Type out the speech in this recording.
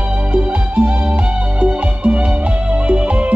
(no speech)